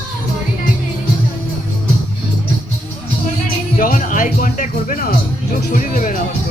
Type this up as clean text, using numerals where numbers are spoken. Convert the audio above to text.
যখন eye contact করবে না, চোখ সরিয়ে দেবে না হট করে।